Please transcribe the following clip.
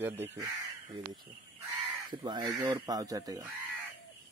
इधर देखिए, ये देखिए, सिर्फ आएगा और पाँव चाटेगा।